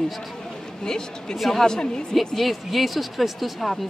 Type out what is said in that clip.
Nicht. Nicht? Wir glauben nicht an Jesus. Jesus Christus haben.